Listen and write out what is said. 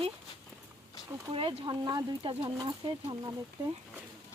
উপরে ঝর্ণা, দুইটা ঝর্ণা আছে, ঝর্ণা দেখতে।